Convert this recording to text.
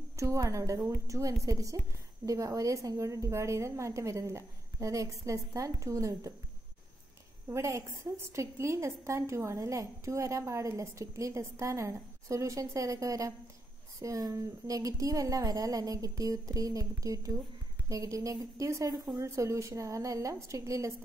2 ആണ് അവിടെ. റൂൾ 2 അനുസരിച്ച് ഒരേ സംഖ്യ കൊണ്ട് ഡിവൈഡ് ചെയ്താൽ മാറ്റം വരുന്നില്ല. അതായത് X less than 2 എന്ന് കിട്ടും. ഇവിടെ x strictly less than 2 ആണ് അല്ലേ? 2 വരാൻ പാടില്ല, strictly less than ആണ്. സൊല്യൂഷൻസ് ഏതൊക്കെ വരാം? നെഗറ്റീവ് എല്ലാം വരാം അല്ലേ? Negative 3, negative 2, negative side full solution, കാരണം എല്ലാം സ്ട്രിക്ട്ലി ലെസ്.